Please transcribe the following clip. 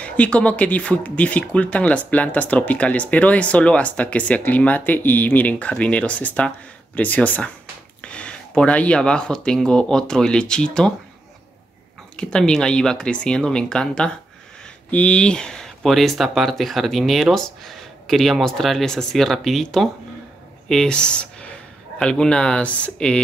Y como que dificultan las plantas tropicales, pero es solo hasta que se aclimate. Y miren, jardineros, está preciosa. Por ahí abajo tengo otro helechito que también ahí va creciendo, me encanta. Y por esta parte, jardineros, quería mostrarles así rapidito. Es algunas...